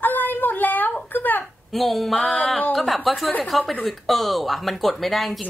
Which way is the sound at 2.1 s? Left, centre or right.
Left.